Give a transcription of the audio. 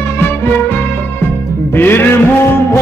Bir mum.